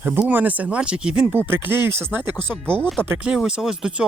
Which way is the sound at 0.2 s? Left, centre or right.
Right.